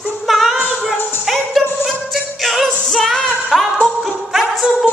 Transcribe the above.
From my world ain't no particular sign I'm more compatible.